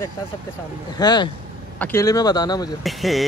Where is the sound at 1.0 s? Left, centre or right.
Centre.